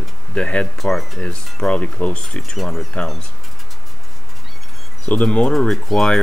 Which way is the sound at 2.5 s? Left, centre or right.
Centre.